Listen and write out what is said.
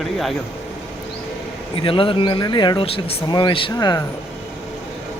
ಕಡೆಗೆ ಆಗ್ಯದ. ಇದೆಲ್ಲದರ ಹಿನ್ನೆಲೆಯಲ್ಲಿ 2 ವರ್ಷದ ಸಮಾವೇಶ.